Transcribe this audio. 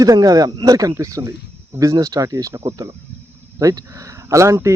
ఖచ్చితంగా అది అందరికీ అనిపిస్తుంది బిజినెస్ స్టార్ట్ చేసిన కొత్తలో, రైట్? అలాంటి.